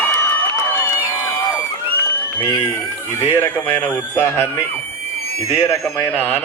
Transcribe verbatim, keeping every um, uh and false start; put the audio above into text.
మీ ఇదే రకమైన ఉత్సాహాన్ని, ఇదే రకమైన ఆనందాన్ని.